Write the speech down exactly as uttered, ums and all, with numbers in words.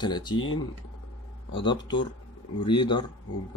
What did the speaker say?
تلاتين adapter و reader.